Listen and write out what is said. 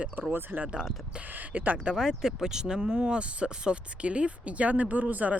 Розглядати. І так, давайте почнемо з soft skill ів. Я не беру зараз.